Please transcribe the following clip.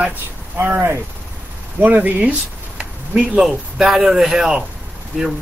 All right, one of these, Meatloaf, Bat Out of Hell, the